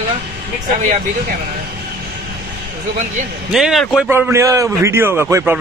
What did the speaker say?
Mix भैया video क्या बना रहे हैं? उसको बंद किए? नहीं नहीं, कोई प्रॉब्लम नहीं है, वीडियो होगा, कोई प्रॉब्लम।